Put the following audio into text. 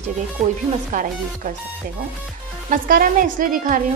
जगह कोई भी मस्कारा यूज़ कर सकते हो। मस्कारा मैं इसलिए दिखा रही हूँ।